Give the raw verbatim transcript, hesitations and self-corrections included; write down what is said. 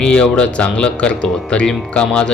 मी एवढं चांगलं करतो तरी का माझं?